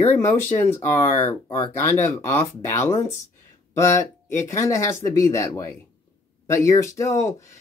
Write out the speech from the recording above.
Your emotions are kind of off balance, but it kind of has to be that way. But you're still,